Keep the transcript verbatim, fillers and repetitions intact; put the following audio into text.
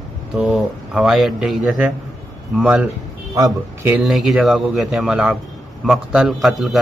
तो हवाई अड्डे जैसे मलअब खेलने की जगह को कहते हैं मलअब। मक्तल कत्ल।